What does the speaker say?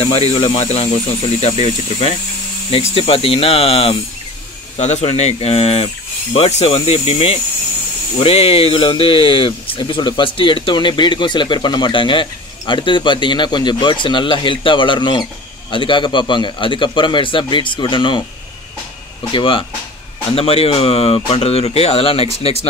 இந்த மாதிரி இதில் மாற்றலாம் கோசம் சொல்லிட்டு அப்படியே வச்சுட்ருப்பேன். நெக்ஸ்ட்டு பார்த்தீங்கன்னா அதான் சொன்னேனே, பேர்ட்ஸை வந்து எப்படியுமே ஒரே இதில் வந்து எப்படி சொல்கிறது, ஃபஸ்ட்டு எடுத்த உடனே ப்ரீடுக்கும் சில பேர் பண்ண மாட்டாங்க. அடுத்தது பார்த்தீங்கன்னா கொஞ்சம் பேர்ட்ஸ் நல்லா ஹெல்த்தாக வளரணும் அதுக்காக பார்ப்பாங்க. அதுக்கப்புறமேட்டு தான் ப்ரீட்ஸ்க்கு விடணும், ஓகேவா? அந்த மாதிரி பண்ணுறதும் இருக்குது. அதெல்லாம் நெக்ஸ்ட்.